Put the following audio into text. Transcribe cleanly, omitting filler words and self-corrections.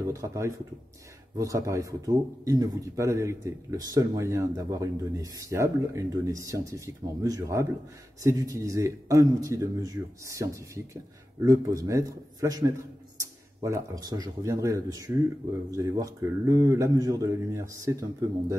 Votre appareil photo. Votre appareil photo, il ne vous dit pas la vérité. Le seul moyen d'avoir une donnée fiable, une donnée scientifiquement mesurable, c'est d'utiliser un outil de mesure scientifique, le posemètre, flashmètre. Voilà, alors ça je reviendrai là-dessus. Vous allez voir que la mesure de la lumière, c'est un peu mon dada.